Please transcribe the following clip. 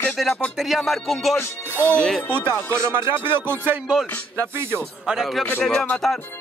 Desde la portería marco un gol. Oh, puta, corro más rápido con Usain Bolt. La pillo, ahora creo que te voy a matar.